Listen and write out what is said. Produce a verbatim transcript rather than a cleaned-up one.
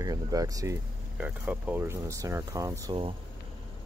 Here in the back seat, got cup holders in the center console.